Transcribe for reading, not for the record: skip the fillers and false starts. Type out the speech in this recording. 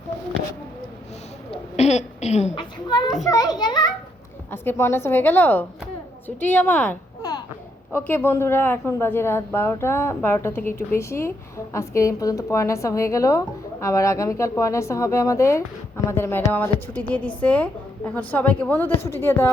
আজকে পড়া হয়ে গেল। আজকে পড়াশোনা হয়ে গেল, ছুটি আমার। হ্যাঁ। ওকে বন্ধুরা, এখন বাজে রাত 12টা, 12টা থেকে একটু বেশি। আজকে এই পর্যন্ত পড়াশোনা হয়ে গেল। আবার আগামীকাল পড়াশোনা হবে আমাদের। আমাদের ম্যাডাম আমাদের ছুটি দিয়ে দিছে। এখন সবাইকে বন্ধুদের ছুটি দিয়ে দাও।